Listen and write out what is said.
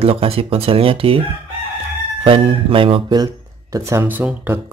Lokasi ponselnya di findmymobile.samsung.com.